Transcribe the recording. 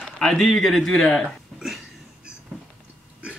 I knew you were gonna do that.